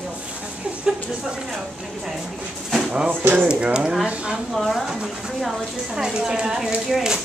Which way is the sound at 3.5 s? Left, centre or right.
Centre.